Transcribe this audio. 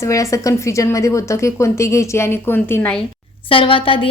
वेळ असं कन्फ्युजनमध्ये होतं की कोणती घ्यायची आणि कोणती नाही. सर्वात आधी.